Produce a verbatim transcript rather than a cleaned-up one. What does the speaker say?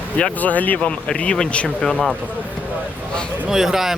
Як взагалі вам рівень чемпіонату? Ну, играем.